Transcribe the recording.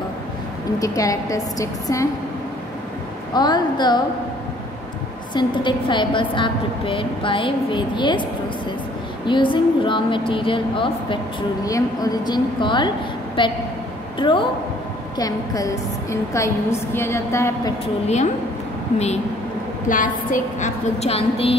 इनके कैरेक्टरिस्टिक्स हैं। All the synthetic fibers are prepared by various process using raw material of petroleum origin called petrochemicals. इनका use किया जाता है petroleum में। प्लास्टिक आप लोग जानते हैं।